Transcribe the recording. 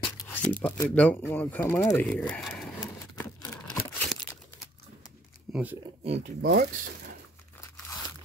He probably don't want to come out of here. That's an empty box.